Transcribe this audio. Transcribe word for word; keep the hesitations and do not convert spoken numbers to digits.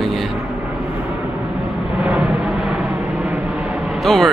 Again. Don't worry.